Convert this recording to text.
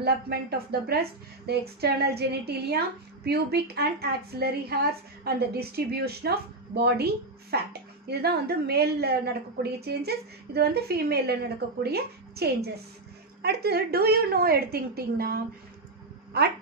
Development of the breast, the external genitalia, pubic and axillary hairs and the distribution of body fat. இதுதான் வந்து மேலில் நடக்கக்கூடிய changes, இது வந்து ஃபீமேலில் நடக்கக்கூடிய சேஞ்சஸ். அடுத்து two you know எடுத்துக்கிட்டிங்கன்னா, அட்